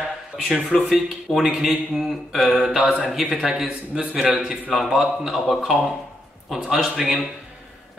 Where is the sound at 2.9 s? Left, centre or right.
Left.